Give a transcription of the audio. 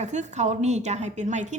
ก็คือเขานี่จะให้เป็นไม้ที่